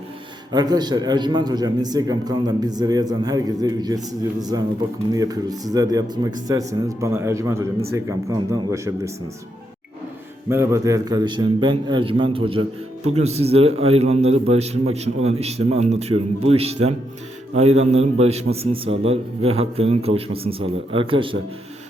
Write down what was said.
Arkadaşlar, Ercüment Hocam Instagram kanalından bizlere yazan herkese ücretsiz yıldızname bakımını yapıyoruz. Sizler de yaptırmak isterseniz bana Ercüment Hocam Instagram kanalından ulaşabilirsiniz. Merhaba değerli kardeşlerim, ben Ercüment Hoca. Bugün sizlere ayrılanları barıştırmak için olan işlemi anlatıyorum. Bu işlem ayrılanların barışmasını sağlar ve haklarının kavuşmasını sağlar. Arkadaşlar,